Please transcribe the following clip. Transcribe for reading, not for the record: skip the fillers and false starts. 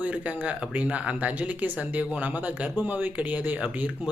போயிருக்காங்க அப்படின்னா அந்த அஞ்சலிக்கே சந்தேகம், நம்ம தான் கர்ப்பமாவே கிடையாது. அப்படி இருக்கும்போது.